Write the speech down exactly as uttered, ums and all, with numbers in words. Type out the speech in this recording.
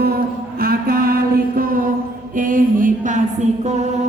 อากาลิโก เอหิปัสสิโก